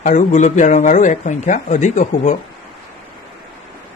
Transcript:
আৰু গুলপীয়া ৰং আৰু 1 সংখ্যা অধিক অশুভ।